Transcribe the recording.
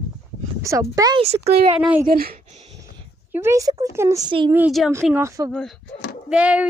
So basically right now you're basically gonna see me jumping off of a very